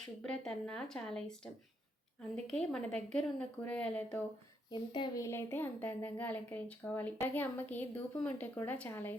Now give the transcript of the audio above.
శుభ్రత అన్నా చాలా ఇష్టం. అందుకే మన దగ్గర ఉన్న కూరగాయలతో ఎంత వీలైతే అంత అందంగా అలంకరించుకోవాలి. అలాగే అమ్మకి ధూపం అంటే కూడా చాలా.